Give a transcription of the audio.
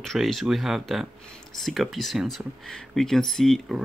Trace, we have the Sicapee sensor. We can see